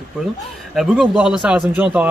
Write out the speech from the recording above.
Qo'ydim. Bugun xudo xohlasa Azimjon tog'a.